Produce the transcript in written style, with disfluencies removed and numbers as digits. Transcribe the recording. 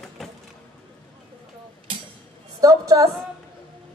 Stop czas.